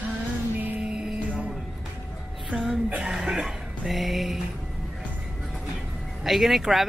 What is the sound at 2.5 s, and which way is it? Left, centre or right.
Speech, right.